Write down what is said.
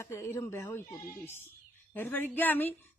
এরকম বেহই করে দিস. এরপরে গিয়ে আমি।